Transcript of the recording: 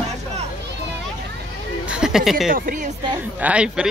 Yo siento frío usted. Ay, frío.